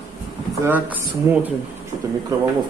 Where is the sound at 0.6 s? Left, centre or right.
Centre.